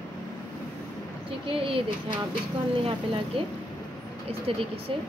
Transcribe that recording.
ठीक है, ये देखें आप, इसको हमने यहाँ पे लाके इस तरीके से।